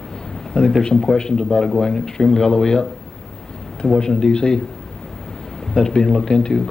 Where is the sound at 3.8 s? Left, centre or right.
Centre.